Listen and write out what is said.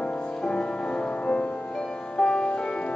(no speech)